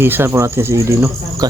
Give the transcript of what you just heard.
Bihisan po natin si Eddie, no?